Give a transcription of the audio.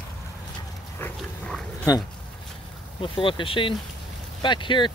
Huh. Furuoka Shane back here.